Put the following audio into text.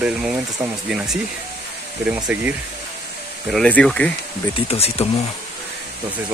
Por el momento estamos bien así. Queremos seguir. Pero les digo que Betito sí tomó. Entonces.